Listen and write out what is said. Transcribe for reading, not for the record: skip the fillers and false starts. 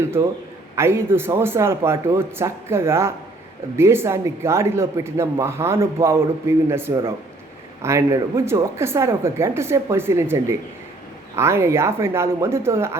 5 సంవత్సరాల పాటు చక్కగా దేశాన్ని గాడిలో పెట్టిన మహానుభావుడు పివి నరసింహారావు. ఆయన గురించి ఒక్కసారి ఒక గంట సేపు పరిశీలించండి. ఆయన 54 మందితో.